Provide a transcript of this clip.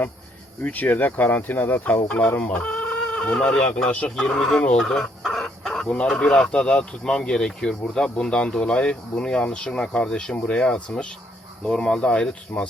3 yerde karantinada tavuklarım var. Bunlar yaklaşık 20 gün oldu. Bunları bir hafta daha tutmam gerekiyor burada. Bundan dolayı bunu yanlışlıkla kardeşim buraya atmış. Normalde ayrı tutması.